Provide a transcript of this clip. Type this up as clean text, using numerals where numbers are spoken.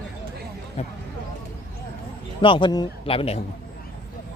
ครับ น้องเพิ่นหลายเป็นไหนครับ